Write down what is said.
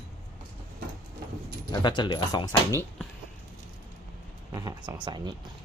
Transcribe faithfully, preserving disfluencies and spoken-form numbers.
แล้วก็จะเหลือสองสายนี้ นะฮะสองสายนี้